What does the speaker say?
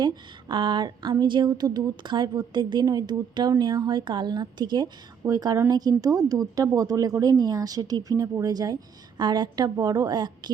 আর আমি যেহেতু দুধ খাই প্রত্যেক দিন, ওই দুধটাও নেওয়া হয় কালনার থেকে, ওই কারণে কিন্তু দুধটা বোতলে করে নিয়ে আসে, টিফিনে পড়ে যায়। আর একটা বড় 1 কিলো।